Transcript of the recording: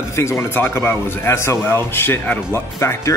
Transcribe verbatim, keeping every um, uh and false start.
The things I want to talk about was S O L, shit out of luck factor.